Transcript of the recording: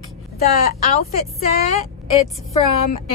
The outfit set, it's from